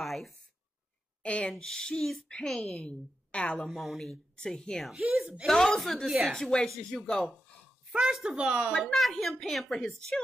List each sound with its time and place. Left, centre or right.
0.0 s a sound: centre
1.2 s speech: left
1.5 s speech: centre
2.9 s a woman's voice: left
3.6 s speech: centre
8.0 s speech: centre
8.8 s speech: centre